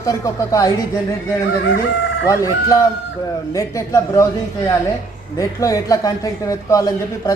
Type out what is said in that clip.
ఒక్కరికి ఒక్కొక్క ID generate చేయడం జరిగింది. వాళ్ళు ఎట్లా నెట్ ఎట్లా బ్రౌజింగ్ చేయాలి, నెట్లో ఎట్లా కంటెంట్ వెతుకోవాలని చెప్పి.